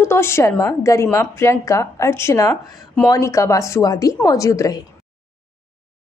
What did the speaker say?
आशुतोष शर्मा, गरिमा, प्रियंका, अर्चना, मोनिका बासु आदि मौजूद रहे।